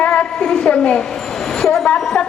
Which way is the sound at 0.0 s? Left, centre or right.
Left.